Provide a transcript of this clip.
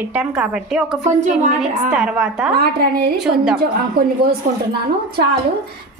పెట్టాం కాబట్టి ఒక 15 మినిట్స్ తర్వాత వాటర్ అనేది కొంచెం కొన్ని పోసుకుంటున్నాను, చాలు.